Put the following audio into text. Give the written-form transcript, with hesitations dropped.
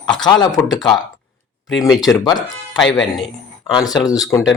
అకాల పుట్టుక, premature birth, పైవన్నీ. ఆన్సర్ చూసుకుంటే.